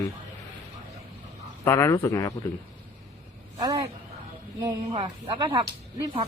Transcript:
ตอนนั้นรู้สึกไงครับพูดถึง ตอนแรก งงค่ะ แล้วก็ทักรีบทัก